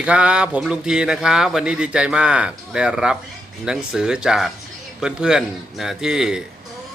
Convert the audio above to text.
ครับผมลุงทีนะครับ วันนี้ดีใจมากได้รับหนังสือจากเพื่อนๆนะที่